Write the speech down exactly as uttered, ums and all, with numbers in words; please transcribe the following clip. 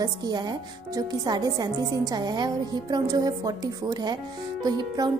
किया है जो कि साढ़े सैंतीस इंच आया है और हिप राउंड जो है फोर्टी फोर है। तो हिप राउंड।